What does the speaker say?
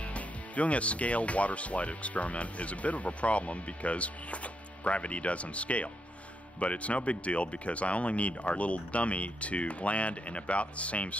Doing a scale waterslide experiment is a bit of a problem because gravity doesn't scale. But it's no big deal because I only need our little dummy to land in about the same